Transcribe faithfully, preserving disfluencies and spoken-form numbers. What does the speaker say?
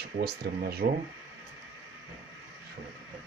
Острым ножом. Что это?